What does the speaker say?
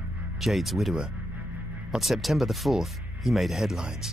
Jade's widower. On September the 4th, he made headlines.